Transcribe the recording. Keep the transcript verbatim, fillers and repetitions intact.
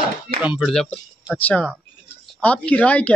From Prajapat. अच्छा, आपकी राय क्या?